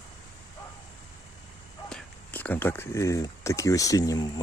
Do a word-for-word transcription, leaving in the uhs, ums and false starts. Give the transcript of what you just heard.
Скажімо так, е, такі осінні.